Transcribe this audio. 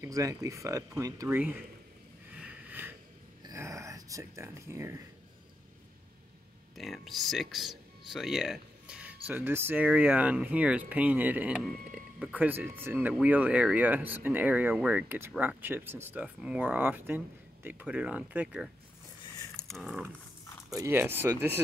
Exactly 5.3. Check down here. Damn, 6. So yeah. So this area on here is painted, and because it's in the wheel area, it's an area where it gets rock chips and stuff more often, they put it on thicker. But yeah, so this